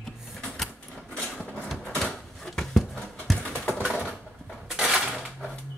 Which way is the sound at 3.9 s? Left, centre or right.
Centre.